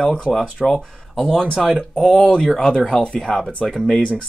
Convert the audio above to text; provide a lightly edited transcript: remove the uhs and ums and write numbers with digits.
cholesterol alongside all your other healthy habits like amazing